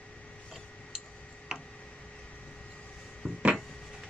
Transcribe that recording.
(no speech)